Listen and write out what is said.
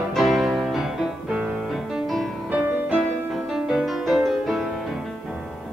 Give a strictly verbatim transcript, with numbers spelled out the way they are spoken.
(no speech)